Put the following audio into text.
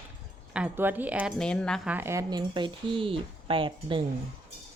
ตัวที่แอดเน้นนะคะ แอดเน้นไปที่ 81